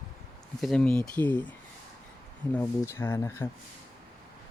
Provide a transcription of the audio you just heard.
ก็จะมีที่ ให้เราบูชานะครับ